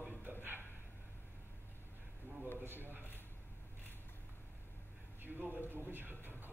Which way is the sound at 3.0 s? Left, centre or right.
Left.